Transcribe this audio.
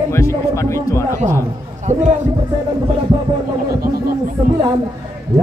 Penyerang dipercayakan kepada Babon nomor 79.